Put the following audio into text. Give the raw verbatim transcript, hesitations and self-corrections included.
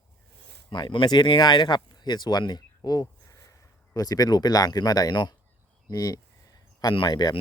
ใหม่บ่แม่นสิเฮ็ดง่ายๆนะครับเฮ็ดสวนนี่โอ้ เพื่อสิเป็นรูปเป็นร่างขึ้นมาได้เนาะ มี พันธุ์ใหม่แบบ